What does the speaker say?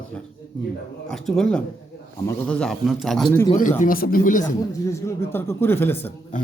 আসতে বললাম। আমার কথা যে আপনার চারজন আসতে বললাম। এতিম আছে আপনি বলেছেন। এখন জিনিসগুলো বিতর্ক করে ফেলেছেন।